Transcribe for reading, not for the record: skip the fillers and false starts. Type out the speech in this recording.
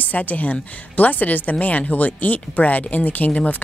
Said to him, "Blessed is the man who will eat bread in the kingdom of